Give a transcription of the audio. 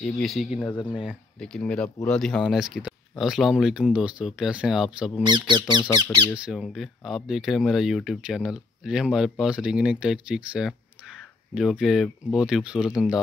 ये भी इसी की नज़र में है, लेकिन मेरा पूरा ध्यान है इसकी तरफ। अस्सलाम वालेकुम दोस्तों, कैसे हैं आप सब? उम्मीद करता हूँ सब खैरियत से होंगे। आप देख रहे हैं मेरा यूट्यूब चैनल। ये हमारे पास रिंगनेक का एक चिक्स है जो कि बहुत ही खूबसूरत अंदाज।